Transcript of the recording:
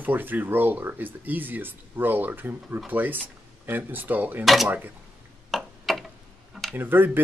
43 roller is the easiest roller to replace and install in the market. In a very